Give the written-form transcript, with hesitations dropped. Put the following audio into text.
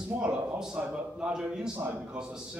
Smaller outside but larger inside because the